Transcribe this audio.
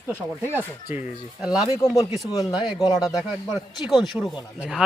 সবল, ঠিক আছে? জি জি জি। লাভি কম্বল কিছু বল নাই, এই গলাটা দেখো একবার চিকন শুরু গলা।